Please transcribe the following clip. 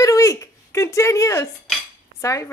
Week continues. Sorry.